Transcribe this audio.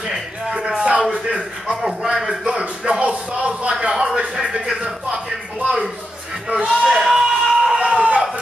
That's how it is. I'm a rhymer though. Your whole style's like a hurricane because it fucking blows. No shit. I'm about to